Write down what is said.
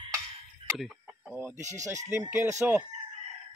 Three. Oh, this is a slim kelso.